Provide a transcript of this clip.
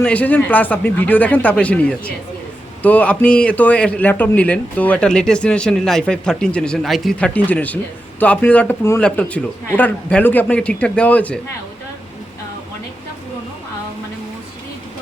এসেছেন, প্লাস আপনি ভিডিও দেখেন, তারপরে এসে নিয়ে যাচ্ছেন। তো আপনি তো ল্যাপটপ নিলেন, তো একটা লেটেস্ট জেনারেশন নিলেন, i5 13 generation, i3 13 generation। তো আপনি তো একটা পুরনো ল্যাপটপ ছিল, ওটার ভ্যালু কি আপনাকে ঠিকঠাক দেওয়া হয়েছে? হ্যাঁ, ওটা অনেকটা পুরনো, মানে মোস্টলি।